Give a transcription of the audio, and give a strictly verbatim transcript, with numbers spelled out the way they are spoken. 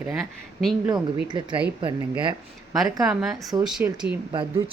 நீங்களும் உங்கள் வீட்டில் ட்ரை பண்ணுங்கள். மறக்காமல் சோஷியல் டீம் பத்து.